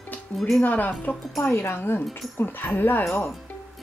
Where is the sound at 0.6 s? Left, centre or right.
Left.